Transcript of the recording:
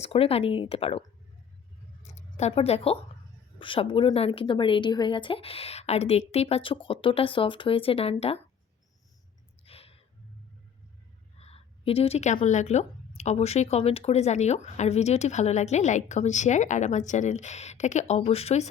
করে বানিয়ে নিতে পারো। তারপর দেখো সবগুলো নান কিন্তু আমার রেডি হয়ে গেছে, আর দেখতেই পাচ্ছ কতটা সফট হয়েছে নানটা। ভিডিওটি কেমন লাগলো অবশ্যই কমেন্ট করে জানিও, আর ভিডিওটি ভালো লাগলে like, comment, share আর আমার চ্যানেলটাকে অবশ্যই।